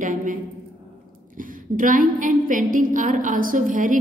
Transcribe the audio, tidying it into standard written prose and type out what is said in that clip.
Time में। Drawing and painting are also very